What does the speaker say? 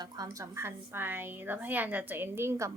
ความสัมพันธ์ไป แล้วพยายามจะ ending กับ